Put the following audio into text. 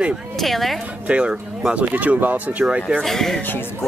Name? Taylor. Taylor, might as well get you involved since you're right there. She's